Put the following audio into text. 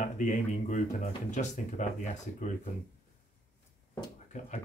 The amine group, and I can just think about the acid group, and I